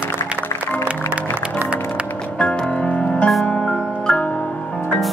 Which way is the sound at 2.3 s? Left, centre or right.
Left.